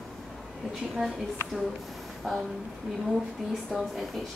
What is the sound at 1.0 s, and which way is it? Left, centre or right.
Speech, right.